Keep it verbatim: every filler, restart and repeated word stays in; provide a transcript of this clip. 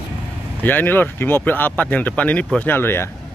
Ya ini lur, di mobil Alphard yang depan ini bosnya lur ya.